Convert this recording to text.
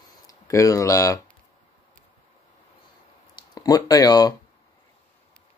Kyllä. Mutta joo.